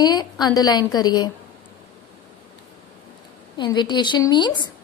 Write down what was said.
Underline करिए। Invitation means.